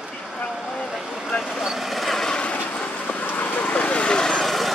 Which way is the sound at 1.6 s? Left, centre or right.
Centre.